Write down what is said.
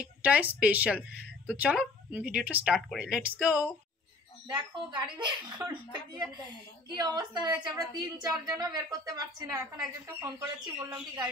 অনেকটাই স্পেশাল। তো চলো ভিডিওটা স্টার্ট করি, let's go. দেখো গাড়ি বের করতে গিয়ে কি অবস্থা হয়েছে, আমরা 3-4 জনও বের করতে পারছি না। এখন একজনকে ফোন করেছি, বললাম কি গাড়ি।